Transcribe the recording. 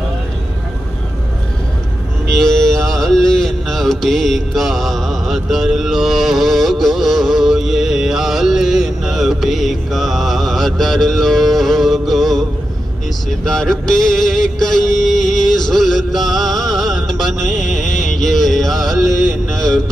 ये आले नबी का दर लोगो, ये आले नबी का दर लोगो, इस दर पे कई सुल्तान बने, ये आले नबी।